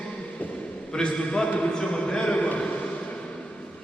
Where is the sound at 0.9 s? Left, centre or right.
Left.